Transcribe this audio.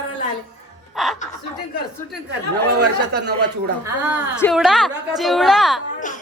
Shooting कर, shooting कर. नवा वर्षाचा नवा चिवडा. चिवडा, चिवडा.